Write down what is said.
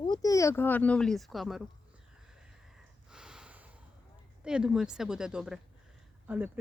От як гарно вліз в камеру. Та я думаю, все буде добре. Але